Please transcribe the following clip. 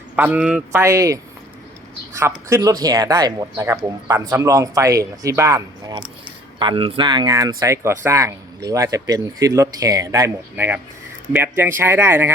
ปั่นไฟ ขับขึ้นรถแห่ได้หมดนะครับ ผมปั่นสำรองไฟที่บ้านนะครับ ปั่นหน้างานไซต์ก่อสร้าง หรือว่าจะเป็นขึ้นรถแห่ได้หมดนะครับ แบตยังใช้ได้นะครับ